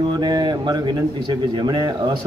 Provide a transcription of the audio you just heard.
મારે વિનંતી છે કે જેમણે.